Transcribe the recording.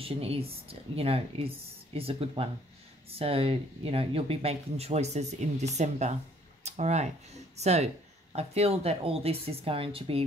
is, you know, is a good one. So, you know, you'll be making choices in December. All right. So I feel that all this is going to be